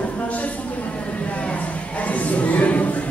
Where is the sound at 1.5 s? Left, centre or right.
Left.